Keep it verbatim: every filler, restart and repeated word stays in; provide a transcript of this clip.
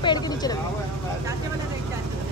पेड़ के नीचे रखो।